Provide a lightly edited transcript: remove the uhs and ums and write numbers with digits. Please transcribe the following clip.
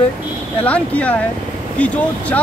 ऐलान किया है कि जो